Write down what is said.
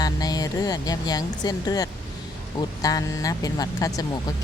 าลในเลือดยับยั้งเส้นเลือด อุดตันนะเป็นหวัดคัดจมูกก็